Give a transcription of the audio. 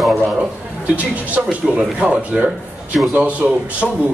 Colorado to teach summer school at a college there. She was also so moved.